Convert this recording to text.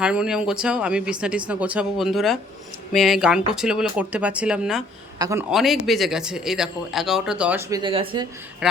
Harmonium গোছাও, আমি বিছনা টিছনা গোছাবো বন্ধুরা। মেয়ে গান করছিল বলে করতে পারছিলাম না। এখন অনেক বেজে গেছে, এই দেখো 11:10 বেজে গেছে।